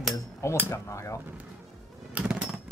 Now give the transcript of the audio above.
Almost got a knockout.